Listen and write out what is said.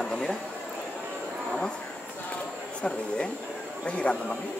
Mira. Vamos. Sonríe. Ve girando, mami.